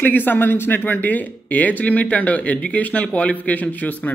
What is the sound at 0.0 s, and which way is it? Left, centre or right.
Speech, left.